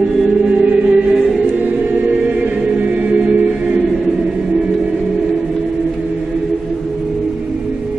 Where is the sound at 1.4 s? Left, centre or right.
Right.